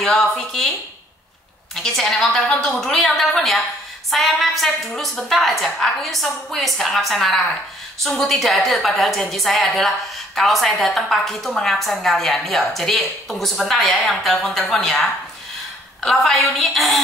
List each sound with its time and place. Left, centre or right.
0.0 s speech: centre
1.8 s a woman's voice: centre